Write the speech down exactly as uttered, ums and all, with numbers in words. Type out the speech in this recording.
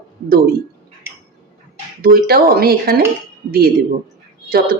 দই। দইটাও আমি এখানে দিয়ে দেব। যত।